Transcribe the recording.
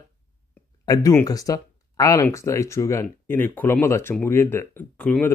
adduun kasta, caalam kasta ay joogaan, inay kulamada Jamhuuriyadda kulamada.